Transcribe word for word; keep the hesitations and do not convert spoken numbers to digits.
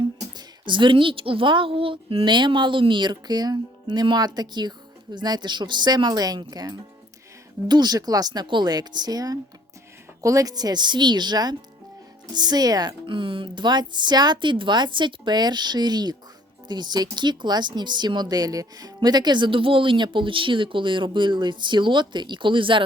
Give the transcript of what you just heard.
Зверніть увагу, не маломірки, нема таких, знаєте, що все маленьке. Дуже класна колекція. Колекція свіжа. Це двадцятий двадцять перший рік. Дивіться, які класні всі моделі. Ми таке задоволення отримали, коли робили ці лоти, і коли зараз.